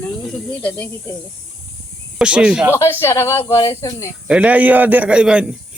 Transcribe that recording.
দুইটা দেখিতে হবে। বসি। বর্ষার আবার ঘরের সামনে। এটা ইয়া দেখাইবেন।